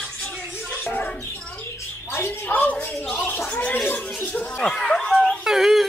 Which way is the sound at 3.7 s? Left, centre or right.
Left.